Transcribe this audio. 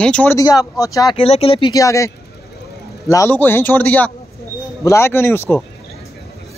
यहीं छोड़ दिया और चाय अकेले अकेले पी के आ गए। लालू को यहीं छोड़ दिया, बुलाया क्यों नहीं उसको?